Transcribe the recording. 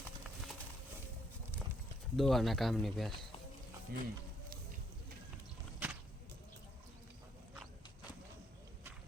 દોવાના કામની ભેંસ.